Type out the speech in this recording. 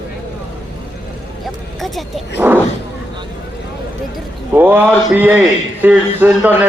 ఒక్క జతే బెదురుతుంది. ORBI seeds international.